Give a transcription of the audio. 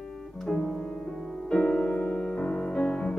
(no speech)